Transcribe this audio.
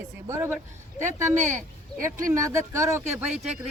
છે, બરોબર? તે તમે એટલી મદદ કરો કે ભાઈ ચેક.